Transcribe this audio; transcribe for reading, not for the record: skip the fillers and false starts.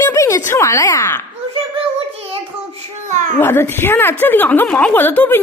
被你吃完了呀？不是被我姐姐偷吃了。我的天呐，这两个芒果子都被。